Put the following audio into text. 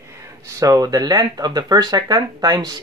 So the length of the first secant times